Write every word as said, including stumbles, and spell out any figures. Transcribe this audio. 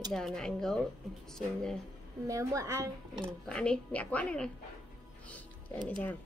Bây giờ là anh gấu xin. Mẹ muốn ăn. Ừ, có ăn đi, mẹ quá đây rồi. Đây mẹ xem.